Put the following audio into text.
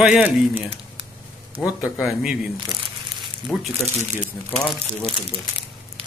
Своя линия. Вот такая мивинка. Будьте так любезны, по акции в АТБ.